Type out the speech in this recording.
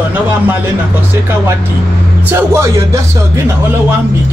Na wa male na for seka wati. Say what you that's again all one.